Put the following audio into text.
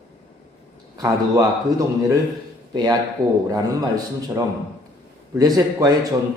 가드와 그 동네를 빼앗고라는 말씀처럼 블레셋과의 전투.